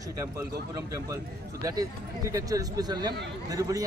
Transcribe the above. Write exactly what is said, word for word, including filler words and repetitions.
Temple, Gopuram Temple. So that is architecture special name Dravidian.